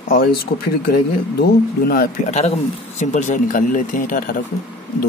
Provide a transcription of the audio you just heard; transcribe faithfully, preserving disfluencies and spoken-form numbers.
और इसको फिर करेंगे दो दूना, फिर अठारह को सिंपल से निकाल लेते हैं, अठारह को दो।